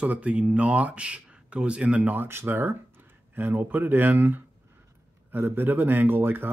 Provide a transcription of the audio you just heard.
So that the notch goes in the notch there. And we'll put it in at a bit of an angle like that.